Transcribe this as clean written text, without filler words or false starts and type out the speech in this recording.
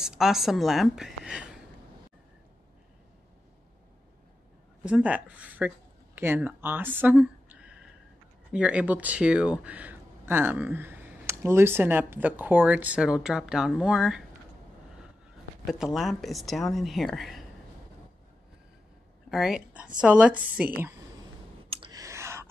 Awesome lamp. Isn't that freaking awesome? You're able to loosen up the cord so it'll drop down more. But the lamp is down in here. All right, so let's see.